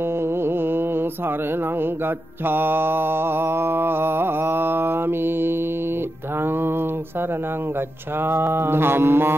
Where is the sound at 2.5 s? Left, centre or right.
Right.